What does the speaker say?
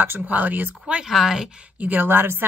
Production quality is quite high. You get a lot of